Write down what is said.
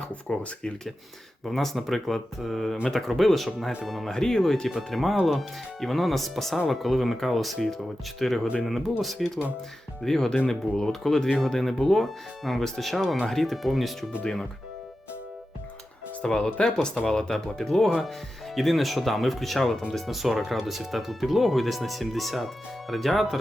В кого скільки. Бо в нас, наприклад, ми так робили, щоб, знаєте, воно нагріло і, типу, тримало, і воно нас спасало, коли вимикало світло. От 4 години не було світла, 2 години було. От коли 2 години було, нам вистачало нагріти повністю будинок. Ставало тепло, ставала тепла підлога. Єдине, що да, ми включали там десь на 40 градусів теплу підлогу і десь на 70 радіатор.